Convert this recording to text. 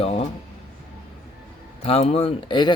다음은